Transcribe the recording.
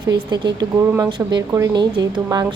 Fridge থেকে একটু গরুর মাংস বের করে নিই, যেহেতু মাংস।